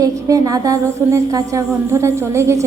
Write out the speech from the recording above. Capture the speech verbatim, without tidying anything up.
দেখবেন আদা রসুনের কাঁচা গন্ধটা চলে গেছে।